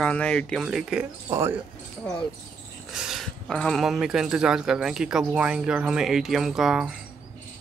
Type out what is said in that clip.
आना है एटीएम लेके और हम मम्मी का इंतज़ार कर रहे हैं कि कब वो आएंगे और हमें एटीएम का।